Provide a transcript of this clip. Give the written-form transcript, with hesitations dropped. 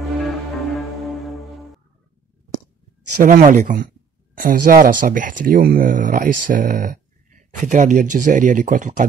السلام عليكم. زار صبيحة اليوم رئيس الفيدرالية الجزائرية لكرة القدم.